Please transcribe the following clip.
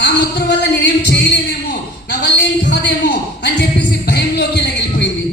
ఆ ముద్ర వల్ల నేనేం చేయలేనేమో, నా వల్ల ఏం కాదేమో అని చెప్పేసి భయంలోకి ఇలా వెళ్ళిపోయింది.